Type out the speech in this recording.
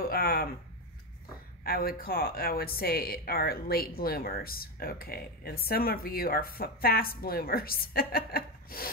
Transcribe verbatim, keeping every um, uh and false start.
Um, I would call, I would say are late bloomers. Okay. And some of you are f- fast bloomers.